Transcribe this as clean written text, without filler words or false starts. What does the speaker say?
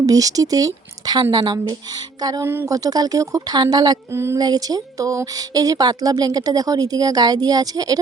বৃষ্টিতেই ঠান্ডা নামবে, কারণ গতকালকেও খুব ঠান্ডা লেগেছে। তো এই যে পাতলা ব্ল্যাঙ্কেটটা দেখো ঋতিকা গায়ে দিয়ে আছে, এটা।